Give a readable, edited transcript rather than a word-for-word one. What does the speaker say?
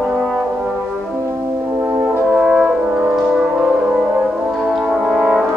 (no speech)